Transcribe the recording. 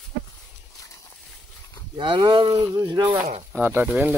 చూసినావా? అటు.